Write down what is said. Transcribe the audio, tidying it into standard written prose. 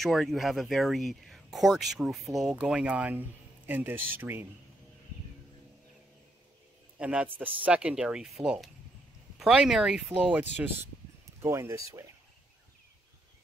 Short, you have a very corkscrew flow going on in this stream. And that's the secondary flow. Primary flow, it's just going this way.